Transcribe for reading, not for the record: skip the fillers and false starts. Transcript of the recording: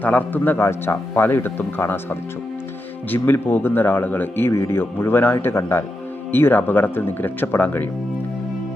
തളർത്തുന്ന കാഴ്ച പലയിടത്തും കാണാൻ സാധിച്ചു. ജിമ്മിൽ പോകുന്ന ഒരാളുകൾ ഈ വീഡിയോ മുഴുവനായിട്ട് കണ്ടാൽ ഈ ഒരു അപകടത്തിൽ നിങ്ങൾക്ക് രക്ഷപ്പെടാൻ കഴിയും.